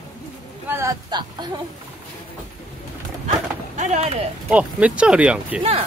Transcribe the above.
まだあった。あ、あるある。あ、めっちゃあるやんけ。なあ。